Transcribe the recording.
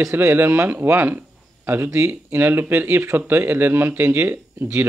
ছিল এল এর মান 1, আর যদি ইনার লুপের ইফ সত্য হয় এল এর মান চেঞ্জে 0।